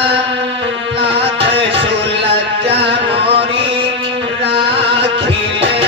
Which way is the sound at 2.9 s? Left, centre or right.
Right.